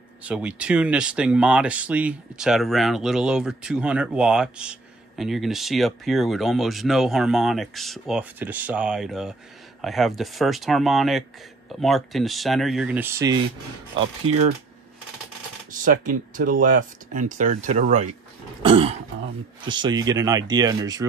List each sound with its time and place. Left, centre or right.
0.2 s speech: centre
13.9 s speech: right
15.7 s speech: right; by 21.0 s centre